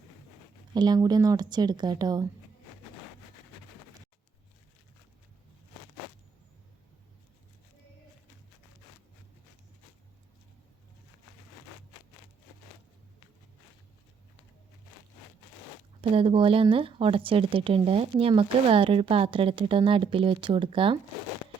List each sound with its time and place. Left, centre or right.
0.7 s speech: centre
16.0 s speech: centre